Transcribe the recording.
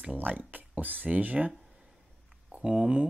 Like, ou seja, como.